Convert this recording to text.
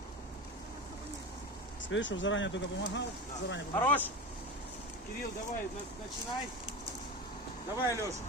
Скажи, чтобы заранее только помогал. Заранее помогал. Хорош. Кирилл, давай, начинай. Давай, Леша.